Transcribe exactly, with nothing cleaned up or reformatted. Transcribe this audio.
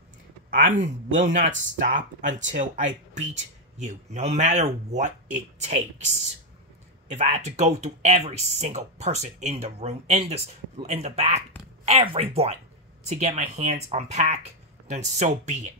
I will not stop until I beat you, no matter what it takes. If I have to go through every single person in the room, in this, in the back, everyone, to get my hands on Pac, then so be it.